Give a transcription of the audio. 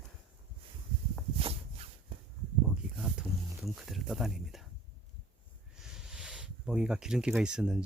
먹이가 둥둥 그대로 떠다닙니다. 먹이가 기름기가 있었는지.